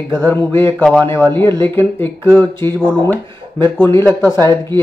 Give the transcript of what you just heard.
गदर movie है कब आने वाली है। लेकिन एक चीज़ बोलूँ मैं, मेरे को नहीं लगता शायद कि।